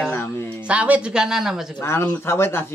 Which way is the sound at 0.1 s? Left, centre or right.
Left.